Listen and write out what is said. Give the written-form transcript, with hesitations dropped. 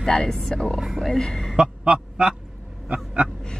That is so awkward.